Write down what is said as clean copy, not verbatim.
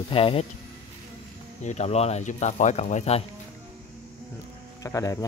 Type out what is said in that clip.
Phe hết. Như trạm loa này chúng ta khỏi cần phải thay, rất là đẹp nha.